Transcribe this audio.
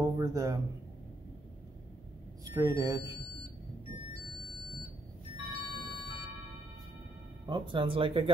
Over the straight edge. Oh, sounds like I got